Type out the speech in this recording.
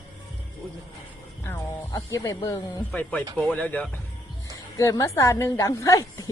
เอาเก็บไปเบิง ไปปล่อยโป๊แล้วเดี๋ยว เกิดมาซาหนึ่งดังไฟติ